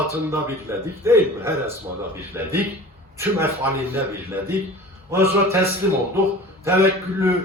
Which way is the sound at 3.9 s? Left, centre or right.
Centre.